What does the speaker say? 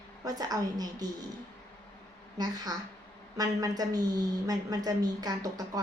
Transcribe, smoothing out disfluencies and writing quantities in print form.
ว่าจะเอาอยัางไงดี นะคะ มันจะมีการตกตะกอน